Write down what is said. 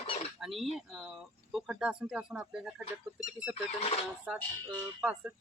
आणि तो खड्डा असून ते असून आपल्या ह्या खड्ड्यात फक्त किती 70 टन, 60, 65.